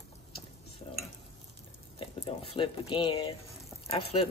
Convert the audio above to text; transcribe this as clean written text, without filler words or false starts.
So I think we're gonna flip again. I flip.